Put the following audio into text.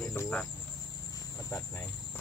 ไม่รู้ ตัด มาตัดไหน